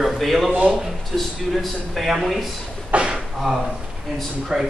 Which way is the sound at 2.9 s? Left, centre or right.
Right.